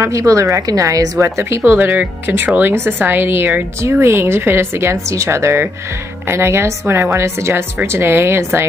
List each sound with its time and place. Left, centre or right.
0.0 s speech: right